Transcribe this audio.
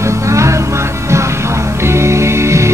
Getar matahari.